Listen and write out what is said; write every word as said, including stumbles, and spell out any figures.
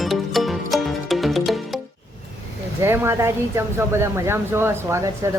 જય માતાજી, ચમસો બધા મજામાં છો? સ્વાગત છે.